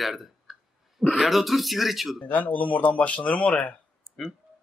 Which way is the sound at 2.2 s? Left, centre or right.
Left.